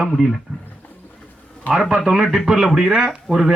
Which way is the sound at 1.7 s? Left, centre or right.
Left.